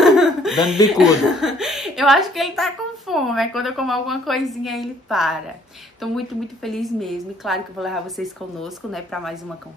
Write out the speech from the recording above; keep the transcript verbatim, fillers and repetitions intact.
Dando bicudo. Eu acho que ele tá com fome. É quando eu como alguma coisinha, ele para. Tô muito, muito feliz mesmo. E claro que eu vou levar vocês conosco, né, pra mais uma.